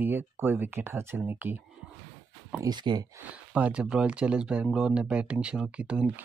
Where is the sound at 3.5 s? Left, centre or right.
Right.